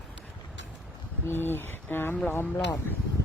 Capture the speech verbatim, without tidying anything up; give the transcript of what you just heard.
มีน้ำล้อมรอบ